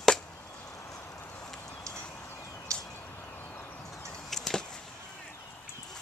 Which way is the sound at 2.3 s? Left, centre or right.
Left.